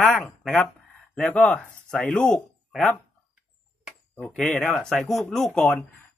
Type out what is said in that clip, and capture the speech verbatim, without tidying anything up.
างนะครับแล้วก็ใส่ลูกนะครับ โอเคนะครับใส่คู่ลูกก่อน